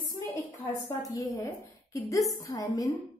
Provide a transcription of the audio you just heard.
इसमें एक खास बात यह है कि this thiamine